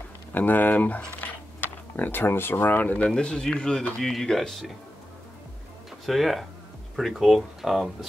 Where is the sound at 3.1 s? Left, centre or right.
Centre.